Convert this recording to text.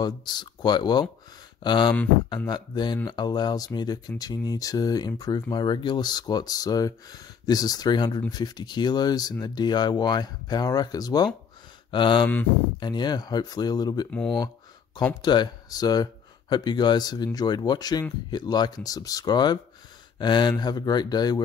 Quite well, and that then allows me to continue to improve my regular squats. So this is 350 kilos in the DIY power rack as well. And yeah, hopefully a little bit more comp day. So hope you guys have enjoyed watching. Hit like and subscribe, and have a great day.